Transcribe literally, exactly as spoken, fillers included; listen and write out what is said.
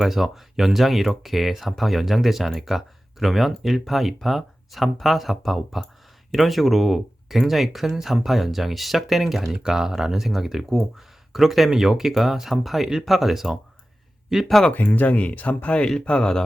그래서 연장이 이렇게 삼 파 연장되지 않을까? 그러면 일 파, 이 파, 삼 파, 사 파, 오 파 이런 식으로 굉장히 큰 삼 파 연장이 시작되는 게 아닐까라는 생각이 들고, 그렇게 되면 여기가 삼 파의 일 파가 돼서 일 파가 굉장히 삼 파의 일 파가.